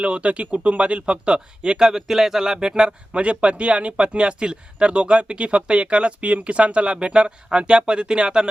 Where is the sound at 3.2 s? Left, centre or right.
Right.